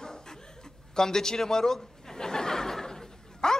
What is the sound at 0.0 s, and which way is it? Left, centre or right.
Laughter, centre.